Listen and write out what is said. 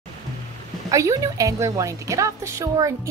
Are you a new angler wanting to get off the shore and